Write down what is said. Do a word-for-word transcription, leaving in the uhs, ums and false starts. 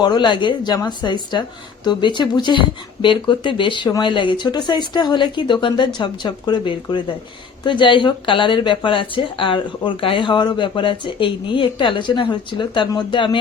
বড় লাগে জামার সাইজটা, তো বেছে বুঝে বের করতে বেশ সময় লাগে। ছোট সাইজটা হলে কি দোকানদার ঝপঝপ করে বের করে দেয়। তো যাই হোক, কালারের ব্যাপার আছে আর ওর গায়ে হওয়ারও ব্যাপার আছে, এই নিয়েই একটা আলোচনা হচ্ছিল। তার মধ্যে আমি।